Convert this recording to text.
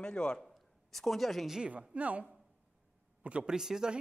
Melhor. Escondi a gengiva? Não. Porque eu preciso da